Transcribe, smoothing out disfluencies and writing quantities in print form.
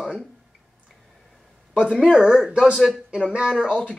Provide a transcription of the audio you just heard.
But the mirror does it in a manner altogether.